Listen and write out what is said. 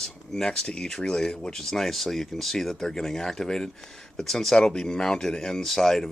Next to each relay, which is nice so you can see that they're getting activated. But since that'll be mounted inside of